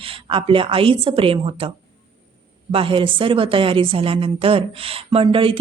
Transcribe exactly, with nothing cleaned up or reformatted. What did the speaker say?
आपल्या आईचं प्रेम होतं. बाहेर सर्व तयारी झाल्यानंतर मंडळी.